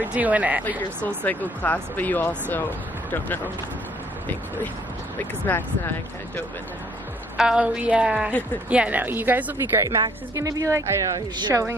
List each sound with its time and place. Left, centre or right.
0.0 s speech: centre
0.7 s speech: left
5.5 s speech: left
7.3 s a woman's voice: centre
9.8 s a woman's voice: right